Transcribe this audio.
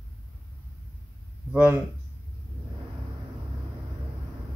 Van.